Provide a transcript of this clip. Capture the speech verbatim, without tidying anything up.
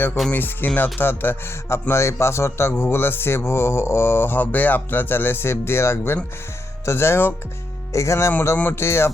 এরকম স্ক্রিন, অর্থাৎ আপনার এই পাসওয়ার্ডটা গুগলে সেভ হবে, আপনারা চাইলে সেভ দিয়ে রাখবেন। তো যাই হোক, এখানে মোটামুটি।